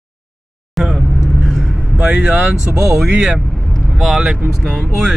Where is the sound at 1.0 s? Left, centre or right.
Centre.